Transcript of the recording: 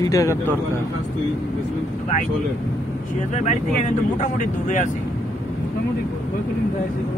টাকার দরকার। ভাই সিরাজ ভাই বাড়ি থেকে কিন্তু মোটামুটি দূরে আছে। মোটামুটি কতদিন যাইছি।